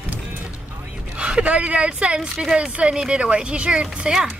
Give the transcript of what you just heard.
99 cents because I needed a white t-shirt, so yeah.